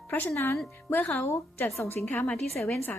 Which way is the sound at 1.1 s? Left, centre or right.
Left.